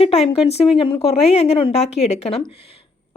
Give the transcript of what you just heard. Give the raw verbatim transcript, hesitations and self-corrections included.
Time consuming, നമ്മൾ കുറേ അങ്ങനെ ഉണ്ടാക്കിയെടുക്കണം.